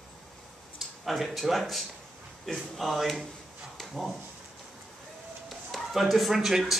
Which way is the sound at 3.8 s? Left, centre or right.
Centre.